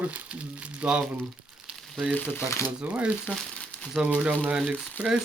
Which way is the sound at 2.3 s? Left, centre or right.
Left.